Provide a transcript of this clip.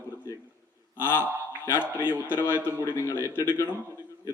പ്രത്യേകത. ആ രാഷ്ട്രീയ ഉത്തരവാദിത്വം കൂടി നിങ്ങൾ ഏറ്റെടുക്കണം.